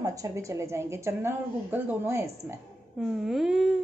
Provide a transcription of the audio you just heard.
मच्छर भी चले जाएंगे। चंदन और गुग्गल दोनों है इसमें।